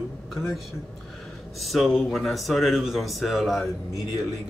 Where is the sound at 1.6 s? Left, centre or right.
Centre.